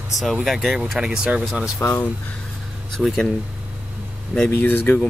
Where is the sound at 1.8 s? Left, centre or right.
Left.